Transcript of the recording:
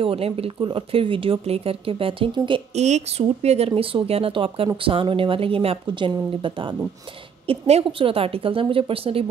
हो लें बिल्कुल और फिर वीडियो प्ले करके बैठें, क्योंकि एक सूट भी अगर मिस हो गया ना तो आपका नुकसान होने वाला है। ये मैं आपको जेन्युइनली बता दूँ। इतने खूबसूरत आर्टिकल्स हैं, मुझे पर्सनली।